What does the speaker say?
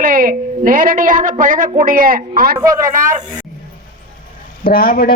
நேரடியாக பழகக்கூடிய சகோதரனார். திராவிட.